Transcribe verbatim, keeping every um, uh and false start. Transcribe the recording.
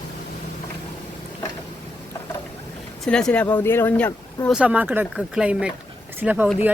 சில சில பகுதிகள் கொஞ்சம் மோசமாக கிடக்கு கிளைமேட். சில பகுதிகள்.